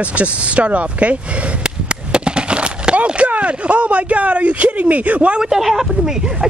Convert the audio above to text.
Let's just start it off, okay? Oh God! Oh my God, are you kidding me? Why would that happen to me? I